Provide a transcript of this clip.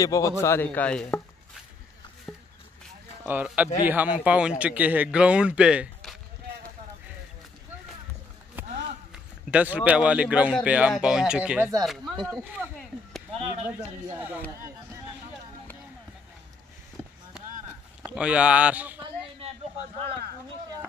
ये बहुत सारे काय है। और अभी हम पहुंच चुके हैं ग्राउंड पे, 10 रुपए वाले ग्राउंड पे हम पहुंच चुके हैं। ओ यार।